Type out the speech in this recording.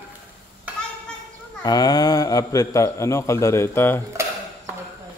Ah, apreta, ano, kaldereta.